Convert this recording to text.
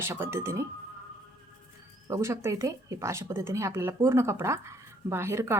अशा पद्धतीने बघू शकता इथे. हे अशा पद्धतीने आपल्याला पूर्ण कपडा बाहेर काढ.